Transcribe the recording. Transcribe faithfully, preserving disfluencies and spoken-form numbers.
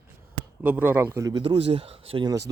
Доброго ранку, любі друзі. Сьогодні у нас